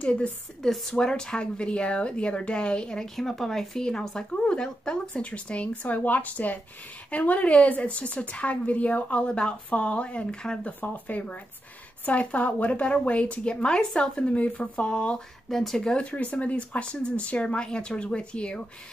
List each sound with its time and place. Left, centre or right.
0.0 s a woman's voice: left
0.6 s a woman's voice: centre
3.2 s a woman's voice: centre
10.8 s a woman's voice: left
15.5 s speech: centre
16.0 s a woman's voice: left